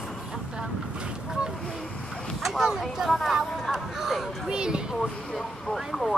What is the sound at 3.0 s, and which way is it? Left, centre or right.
Speech, centre.